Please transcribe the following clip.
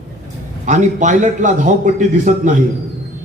आणि पायलटला धावपट्टी दिसत नाही.